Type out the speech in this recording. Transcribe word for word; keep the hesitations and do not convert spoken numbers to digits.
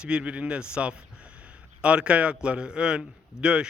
Birbirinden saf. Arka ayakları, ön, döş.